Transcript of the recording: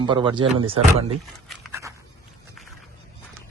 Bumper original ఉంది sir బండి.